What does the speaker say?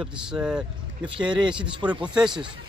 Από τις ευκαιρίες ή τις προϋποθέσεις.